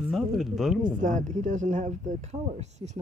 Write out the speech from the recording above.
Another little one. He doesn't have the colors. He's not.